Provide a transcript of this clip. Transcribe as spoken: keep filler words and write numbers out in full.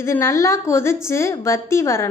இது நல்லா கொதிச்சு வத்தி வரணும்.